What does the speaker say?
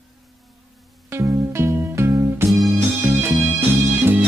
(no speech)